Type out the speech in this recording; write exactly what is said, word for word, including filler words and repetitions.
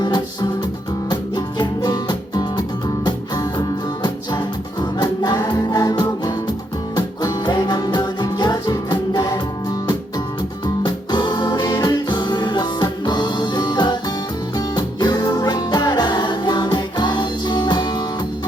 할 수 있겠니? 한 번 두 번 자꾸 만나다 보면 권태감도 느껴질 텐데 우리를 둘러싼 모든 것 유행 따라 변해가지만.